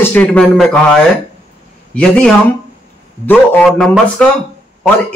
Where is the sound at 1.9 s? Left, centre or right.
Centre.